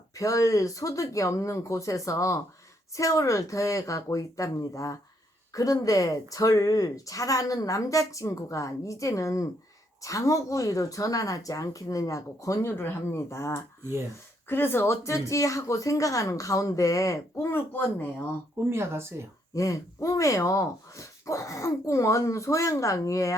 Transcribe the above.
별 소득이 없는 곳에서 세월을 더해가고 있답니다. 그런데 절 잘 아는 남자친구가 이제는 장어구이로 전환하지 않겠느냐고 권유를 합니다. 예. 그래서 어쩌지 하고 생각하는 가운데 꿈을 꾸었네요. 꿈이야 갔어요. 예, 꿈에요. 꽁꽁 언 소양강 위에.